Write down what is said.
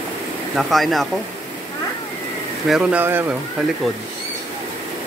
Nakain na ako. Meron na sa likod.